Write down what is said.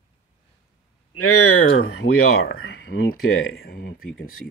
There we are. Okay, I don't know if you can see